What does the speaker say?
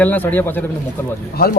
જેલના સળિયા પાછળ એમને મોકલવા જોઈએ. હાલમાં.